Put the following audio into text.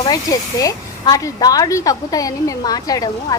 Provide చేస్తే వాటి దాడులు తగ్గుతాయని మేము మాట్లాడాము.